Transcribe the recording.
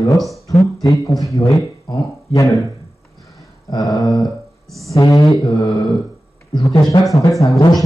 DevOps, tout est configuré en YAML. Je vous cache pas que c'est un gros.